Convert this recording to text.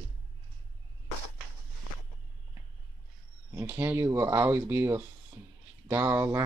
And Kanya will always be a doll.